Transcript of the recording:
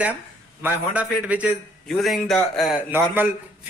Them. My Honda Fit, which is using the normal.